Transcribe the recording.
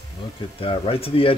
Look at that, right to the edge.